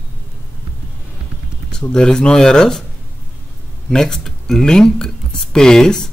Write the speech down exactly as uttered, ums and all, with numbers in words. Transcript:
So there is no errors. Next, link space.